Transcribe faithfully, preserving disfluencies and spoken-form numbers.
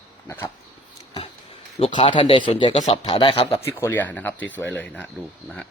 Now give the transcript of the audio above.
นะครับ อ่ะ ลูกค้าท่านใดสนใจก็สอบถามได้ครับกับซิโคเรียนะครับสวยๆเลยนะฮะดูนะฮะ